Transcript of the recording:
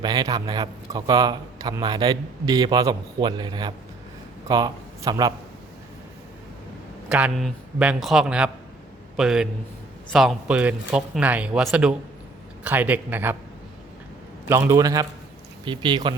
ไปให้ทำนะครับ เขาก็ทำมาได้ดีพอสมควรเลยนะครับ ก็สำหรับ การแบงคอกนะครับ ปืนซองปืนพกในวัสดุ ไข่เด็กนะครับ ลองดูนะครับ พี่ๆคน